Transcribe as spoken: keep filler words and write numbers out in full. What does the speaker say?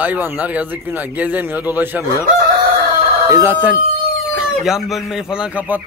Hayvanlar yazık günah, gezemiyor, dolaşamıyor. E zaten yan bölmeyi falan kapat.